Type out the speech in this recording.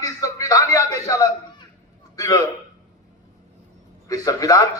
संविधान या देशाला दिलं, ते संविधान.